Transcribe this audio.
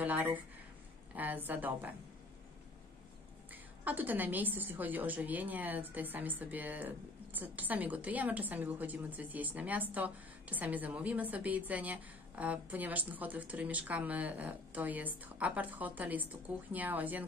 Dolarów za dobę. A tutaj na miejscu, jeśli chodzi o żywienie, tutaj sami sobie czasami gotujemy, czasami wychodzimy coś zjeść na miasto, czasami zamówimy sobie jedzenie, ponieważ ten hotel, w którym mieszkamy, to jest apart hotel, jest to kuchnia, łazienka.